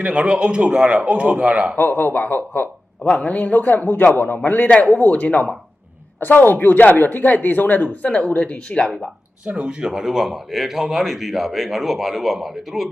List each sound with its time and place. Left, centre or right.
0.0 s speech: right
1.7 s speech: left
3.0 s speech: left
6.1 s speech: left
8.0 s speech: left
8.8 s speech: centre
9.5 s speech: right
9.8 s speech: centre